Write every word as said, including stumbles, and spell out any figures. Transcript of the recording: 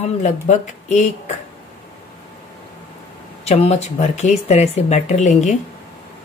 हम लगभग एक चम्मच भर के इस तरह से बैटर लेंगे।